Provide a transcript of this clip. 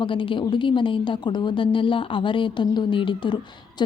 ಮಗನಿಗೆ ಹುಡುಗಿ ಮನೆಯಿಂದ ಕೊಡುವುದನ್ನೆಲ್ಲ ಅವರೇ ತಂದು ನೀಡಿದ್ದರು.